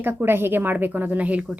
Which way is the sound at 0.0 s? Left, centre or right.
Right.